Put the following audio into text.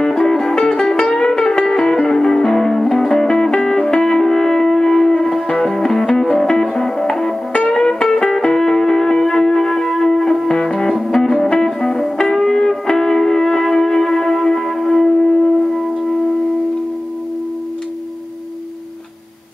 (no speech)